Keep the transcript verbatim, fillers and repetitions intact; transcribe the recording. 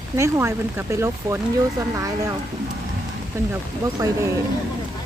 ในหอยเพิ่นก็ไปหลบฝนอยู่ส่วนหลายแล้ว เพิ่นก็บ่ค่อยได้